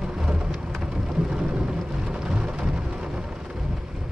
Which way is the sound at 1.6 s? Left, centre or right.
Right.